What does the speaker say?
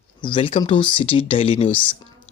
Welcome to City Daily News.